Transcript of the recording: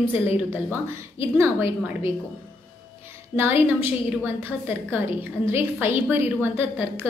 ಎಲ್ಲ ಇರುತ್ತಲ್ವ, ಇದನ್ನ ಅವಾಯ್ಡ್ ಮಾಡಬೇಕು. ನಾರಿನಂಶ ಇರುವಂಥ ತರಕಾರಿ, ಅಂದರೆ ಫೈಬರ್ ಇರುವಂಥ ತರಕಾರಿ.